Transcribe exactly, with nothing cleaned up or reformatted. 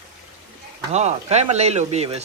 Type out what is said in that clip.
હા, કઈમાં લઈ લઉં બે વસ્તુ.